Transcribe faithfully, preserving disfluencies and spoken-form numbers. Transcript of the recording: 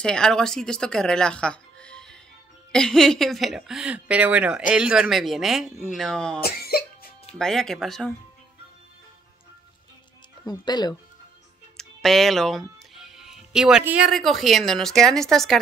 Sé, algo así de esto que relaja. Pero, pero bueno, él duerme bien, ¿eh? No. Vaya, ¿qué pasó? Un pelo. Pelo. Y bueno, aquí ya recogiendo, nos quedan estas cartas.